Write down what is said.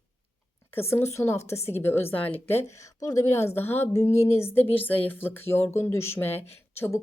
Kasım'ın son haftası gibi özellikle burada biraz daha bünyenizde bir zayıflık, yorgun düşme, çabuk